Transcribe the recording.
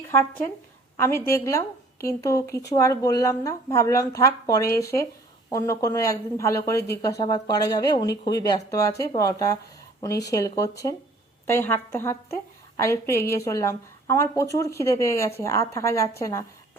খাচ্ছেন। আমি দেখলাম, কিন্তু কিছু আর বললাম না। ভাবলাম থাক, পরে এসে অন্য কোনো একদিন ভালো করে জিজ্ঞাসাবাদ করা যাবে। উনি খুবই ব্যস্ত আছে, পরোটা উনি সেল করছেন। তাই হাঁটতে হাঁটতে আর একটু এগিয়ে চললাম। আমার প্রচুর খিদে পেয়ে গেছে, আর থাকা যাচ্ছে না।